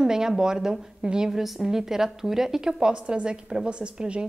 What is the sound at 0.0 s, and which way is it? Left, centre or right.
A woman's voice, centre.